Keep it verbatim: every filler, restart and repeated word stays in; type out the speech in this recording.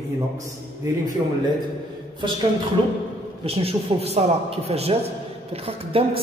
Inox دايرين فيهم ال LED. فاش كندخلوا باش نشوفوا الفصاله كيفاش جات، كتلقى قدامك.